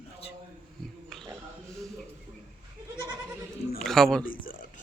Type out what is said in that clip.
খাবার।